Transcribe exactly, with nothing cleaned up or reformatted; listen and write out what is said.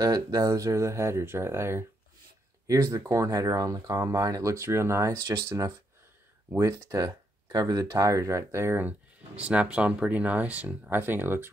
Uh, those are the headers right there. Here's the corn header on the combine. It looks real nice, just enough width to cover the tires right there, and snaps on pretty nice, and I think it looks